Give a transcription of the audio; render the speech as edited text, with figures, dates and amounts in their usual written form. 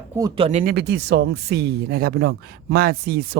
คู่จอเน้นๆไปที่ 24 นะครับพี่น้องมา 42